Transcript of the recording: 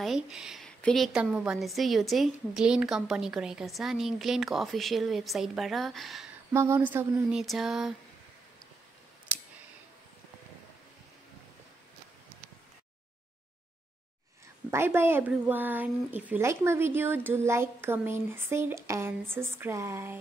है। फेरि एकताल म भन्दैछु, यो चाहिँ ग्लेन कम्पनीको रहेको छ अनि ग्लेनको अफिसियल वेबसाइटबाट मगाउन सक्नुहुनेछ। Bye bye everyone. If you like my video, do like, comment, share and subscribe.